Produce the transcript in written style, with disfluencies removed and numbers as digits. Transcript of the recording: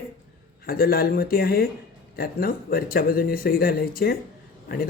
हा जो लाल मोती आहे त्यातनं वरच्या बाजूने सुई घालायची आणि.